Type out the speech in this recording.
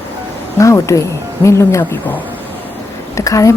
ငါ့ကိုတွေ့ရင်မင်းလွတ်မြောက်ပြီပေါ့။တခါတည်း။